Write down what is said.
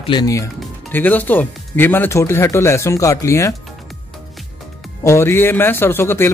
लेनी है। ठीक है दोस्तों, ये मैंने छोटे छोटे लहसुन काट लिए हैं और ये मैं सरसों का तेल।